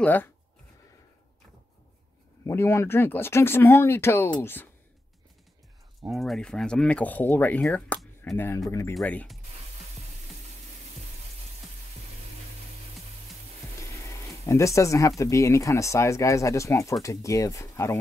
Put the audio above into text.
What do you want to drink? Let's drink some Hornytoes. Alrighty, friends. I'm gonna make a hole right here, and then we're gonna be ready. And this doesn't have to be any kind of size, guys. I just want for it to give.